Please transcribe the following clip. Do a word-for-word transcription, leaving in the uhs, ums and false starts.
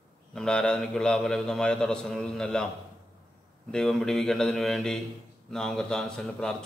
നമ്മുടെ ആരാധനയ്ക്കുള്ള പലവിധമായ തടസ്സങ്ങളിൽ നിന്നെല്ലാം ദൈവം വിടുവിക്കേണ്ടതിന് വേണ്ടി നാം കർത്താവിനെ പ്രാർത്ഥിച്ചു.